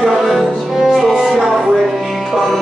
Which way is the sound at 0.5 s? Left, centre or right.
Centre.